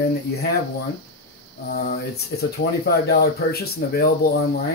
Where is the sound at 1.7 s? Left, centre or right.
Left.